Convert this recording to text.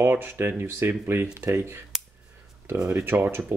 Then you simply take the rechargeable